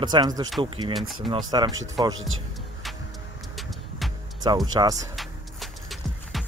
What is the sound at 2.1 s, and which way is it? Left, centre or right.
Speech, right.